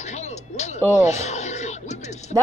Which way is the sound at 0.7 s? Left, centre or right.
Centre.